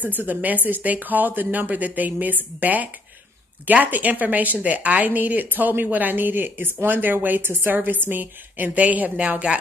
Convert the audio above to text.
To the message, they called the number that they missed back, got the information that I needed, told me what I needed, is on their way to service me, and they have now got